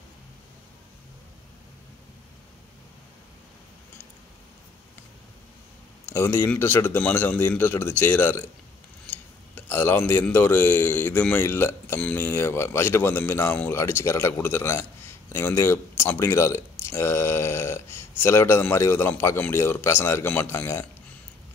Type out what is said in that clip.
அது வந்து இன்ட்ரெஸ்ட் எடுத்து மனுஷன் வந்து இன்ட்ரெஸ்ட் எடுத்து செய்கிறாரு. அதெல்லாம் வந்து எந்த ஒரு இதுவுமே இல்லை. நீங்கள் வச்சுட்டு போங்க தம்பி, நான் உங்களுக்கு அடித்து கரெக்டாக கொடுத்துட்றேன், நீங்கள் வந்து அப்படிங்கிறாரு. சில விட்ட அந்த மாதிரி இதெல்லாம் பார்க்க முடியாது, ஒரு பேஷனாக இருக்க மாட்டாங்க.